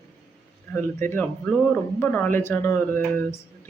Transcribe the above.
அதில் தெரியல, அவ்வளோ ரொம்ப நாலேஜான ஒரு.